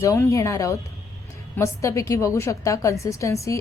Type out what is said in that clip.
घेणार आहोत. मस्तपैकी बघू शकता कन्सिस्टन्सी.